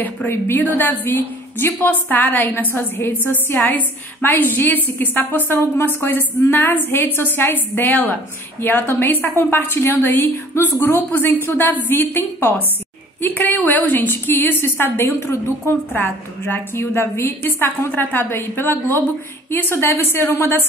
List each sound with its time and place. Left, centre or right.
0.3 s a woman's voice: left